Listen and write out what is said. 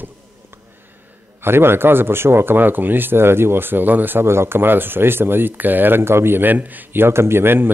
Arribant a casa, per això, el camarada comunista diu a la seva dona: "Sabes, el camarada socialista m'ha dit que era un canviament i el canviament.